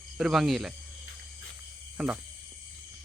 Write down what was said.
ഒരു ഭംഗിയില്ലേ? കണ്ടോ?